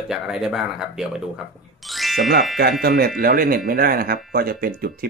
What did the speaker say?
จากอะไรได้บ้างนะครับ เดี๋ยวไปดูครับ สำหรับการเติมเน็ตแล้วเล่นเน็ตไม่ได้นะครับ ก็จะเป็นจุดที่